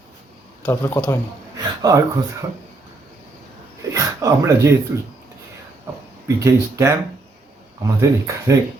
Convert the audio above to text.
তারপরে কথা হয়নি? আর কথা, আমরা যেহেতু পিঠে স্ট্যাম্প, আমাদের এখানে।